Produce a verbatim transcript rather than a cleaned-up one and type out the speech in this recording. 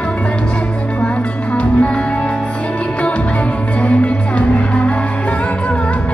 ฝันชัดเจนกว่าที่ผ่านมาเสียงที่ก้องภายในใจไม่จางหายแม้จะวัด